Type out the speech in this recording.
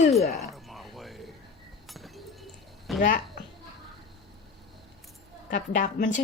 อีกละ กับดักมันช่าง